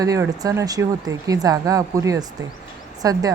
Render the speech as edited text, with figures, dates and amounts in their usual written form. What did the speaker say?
अडचण अशी होते की जागा अपुरी असते. सध्या.